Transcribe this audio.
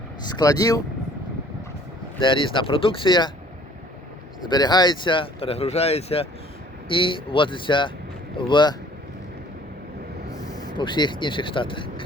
Складів, де різна продукція зберігається, перегружається і возиться по всіх інших штатах.